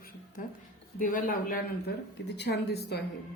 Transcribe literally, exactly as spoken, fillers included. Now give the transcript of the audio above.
शकता, दिवा लावल्यानंतर किती छान दिसतो आहे.